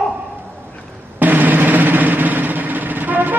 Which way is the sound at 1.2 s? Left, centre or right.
Right.